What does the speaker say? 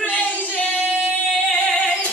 Crazy.